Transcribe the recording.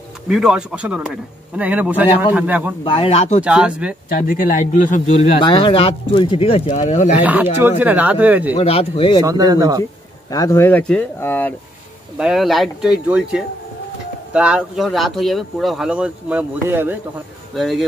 ভিউটা অসাধারণ এটা, মানে এখানে বসে আছে আমরা ঠান্ডা, এখন বাইরে রাত হচ্ছে, চা আসবে, চারদিকে লাইট গুলো সব জ্বলবে। বাইরে এখন রাত চলছে, ঠিক আছে? আর এখন লাইট রাত চলছে না, রাত হয়ে গেছে। রাত হয়ে গেছে, সন্ধ্যা সন্ধ্যা বলছি। রাত হয়ে গেছে আর বাইরে লাইট টাইট জ্বলছে। তা আর যখন রাত হয়ে যাবে পুরো ভালো করে মানে বোঝা যাবে তখন।